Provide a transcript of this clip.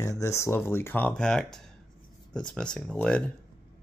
And this lovely compact that's missing the lid.